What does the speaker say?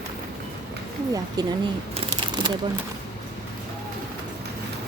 อยากกินอันนี้ กินได้บ่